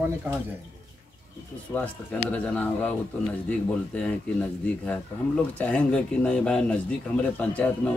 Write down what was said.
कहाँ जाएंगे? तो स्वास्थ्य केंद्र जाना होगा, वो तो नज़दीक बोलते हैं कि नज़दीक है, तो हम लोग चाहेंगे कि नहीं भाई नज़दीक हमारे पंचायत में।